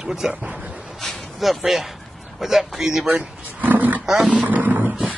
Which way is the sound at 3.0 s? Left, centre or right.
Right.